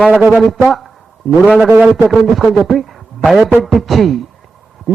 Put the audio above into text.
200 గజాలు ఇస్తా, 300 గజాలు ఇస్తా ఎకరం తీసుకొని చెప్పి భయపెట్టించి.